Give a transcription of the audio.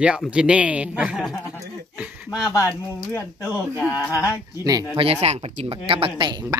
เดี๋ยวมันกินแน่ มาบ้านหมู่เพื่อนโตกะกิน นี่ พ่อใหญ่ช้างเพิ่นกินบักกับบักแตง บ